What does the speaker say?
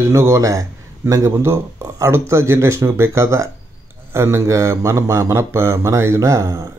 ಇನ್ನೋಗೋಲೆ ನಂಗೆ ಬಂದು அடுத்த ಜನ್ರೇಷನ್ಗೆ ಬೇಕಾದ ನಂಗೆ ಮನ ಇದನ್ನ.